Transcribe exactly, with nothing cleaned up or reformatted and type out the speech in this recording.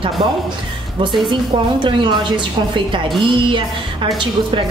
Tá bom? Vocês encontram em lojas de confeitaria, artigos para